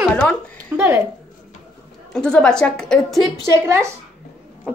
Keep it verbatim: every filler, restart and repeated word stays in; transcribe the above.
Balon. Dalej. No to zobacz, jak y, ty przegrasz,